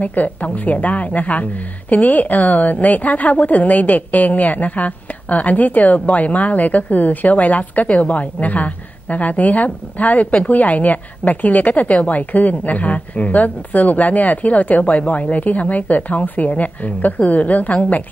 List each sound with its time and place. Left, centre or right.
0.0 s a woman's voice: left